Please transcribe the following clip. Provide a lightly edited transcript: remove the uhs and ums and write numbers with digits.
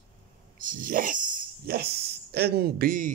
Yes, NB.